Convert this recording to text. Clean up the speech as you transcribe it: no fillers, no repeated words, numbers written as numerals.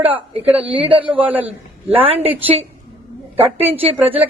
కూడా ఇక్కడ లీడర్లు వాళ్ళ ల్యాండ్ ఇచ్చి కట్టించి ప్రజలకు.